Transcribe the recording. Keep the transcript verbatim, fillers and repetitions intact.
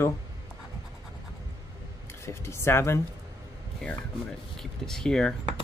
fifty-seven. Here, I'm gonna keep this here.